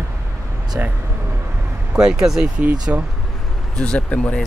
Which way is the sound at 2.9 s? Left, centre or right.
Right.